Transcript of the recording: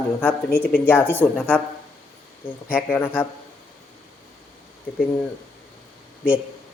อยู่ครับ ตัวนี้จะเป็นยาวที่สุดนะครับ เป็นแพ็คแล้วนะครับ จะเป็น เบ็ด